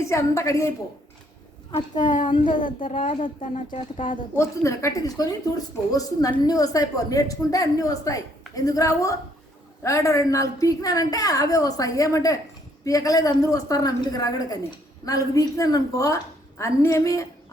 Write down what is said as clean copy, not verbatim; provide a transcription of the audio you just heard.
అంతా కడిగైపో. అత్త అందదత్త, రాదత్త, నా చేత కాదత్త. వస్తుంది, కట్టి తీసుకొని తుడిచిపో, వస్తుంది. అన్నీ వస్తాయి పో, నేర్చుకుంటే అన్నీ వస్తాయి. ఎందుకు రావు? రాడ రెండు నాలుగు పీకినానంటే అవే వస్తాయి. ఏమంటే పీకలేదు, అందరూ వస్తారు నా మీదకి రగడకని. నాలుగు పీకినాను అనుకో, అన్నీ ఏమి.